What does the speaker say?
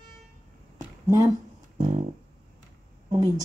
Nam.